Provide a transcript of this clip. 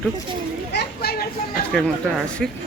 আজকের মতো আসি।